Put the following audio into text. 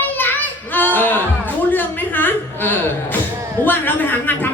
เออ รู้เรื่องไหมฮะ เออ กูว่าเราไปหางานทำ